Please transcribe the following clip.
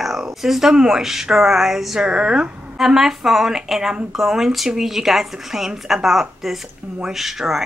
This is the moisturizer. I have my phone and I'm going to read you guys the claims about this moisturizer.